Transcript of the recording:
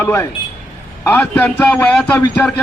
चालू आहे. आज त्यांचा वयाचा विचार.